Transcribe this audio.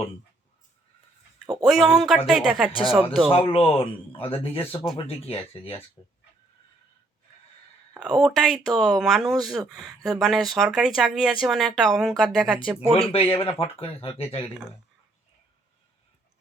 ওই ওদের অহংকারটাই দেখাচ্ছে সব তো। হ্যাঁ, ওদের সব লোন, ওদের নিজস্ব প্রপার্টি কি আছে জিজ্ঞাসা করে। ওটাই তো মানুষ, মানে সরকারি চাকরি আছে মানে একটা অহংকার দেখাচ্ছে। লোন পেয়ে যাবে না ফট করে সরকারি চাকরি করে।